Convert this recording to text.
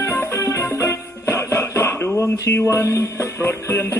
ดวงชีวันโปรดเครื่อง